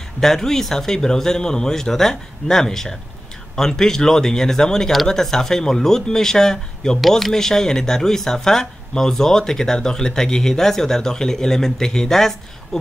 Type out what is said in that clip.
در روی صفحه browser ما نمایش داده نمی‌شه. On page loading یعنی زمانی که البته صفحه ما load می‌شه یا باز می‌شه، یعنی در روی صفحه موضوعاتی که در داخل tag head است یا در داخل element head است. او.